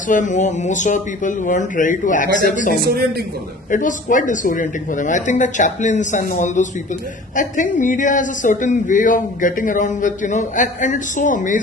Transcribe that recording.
Why most of the people weren't ready to accept. Might have been disorienting for them. It was quite disorienting for them. I think that chaplains and all those people, I think media has a certain way of getting around with, and it's so amazing.